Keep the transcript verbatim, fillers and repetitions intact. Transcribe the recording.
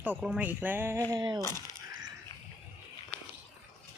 ตกลงมาอีกแล้ว